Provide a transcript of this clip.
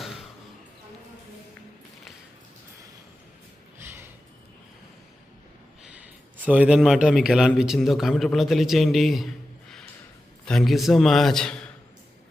So ఇదన్నమాట. మీకు ఎలా అనిపించిందో కామెంట్ రూపంలో తెలియచేయండి. Thank you so much.